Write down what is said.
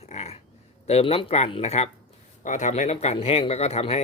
เติมน้ำกลั่นนะครับ ก็ทำให้น้ำกลั่นแห้งแล้วก็ทำให้